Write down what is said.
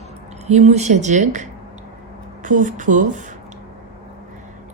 Yumuşacık, puf puf.